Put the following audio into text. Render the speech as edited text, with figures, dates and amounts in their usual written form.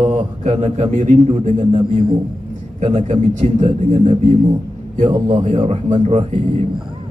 Karena kami rindu dengan Nabi-Mu, karena kami cinta dengan Nabi-Mu. Ya Allah, ya Rahman Rahim.